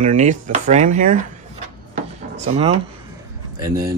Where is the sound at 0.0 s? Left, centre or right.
Right.